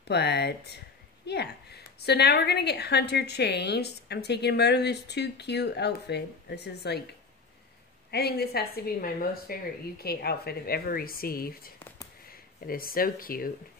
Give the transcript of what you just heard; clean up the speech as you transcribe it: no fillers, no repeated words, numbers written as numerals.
But yeah. So now we're going to get Hunter changed. I'm taking him out of his too cute outfit. This is like, I think this has to be my most favorite UK outfit I've ever received. It is so cute.